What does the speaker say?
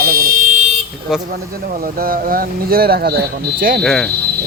ভালো গরু। কোরবানির জন্য ভালো, এটা নিজেরাই রাখা যায় এখন, বুঝছেন? হ্যাঁ।